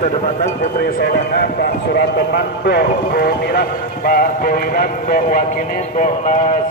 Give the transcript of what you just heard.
Dumateng Putri Soleha, Pak Surateman, Mbok Bonira, Pak Boiran, Mbok Wakine, Mbok.